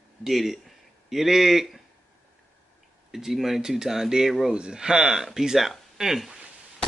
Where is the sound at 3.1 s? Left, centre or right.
Centre.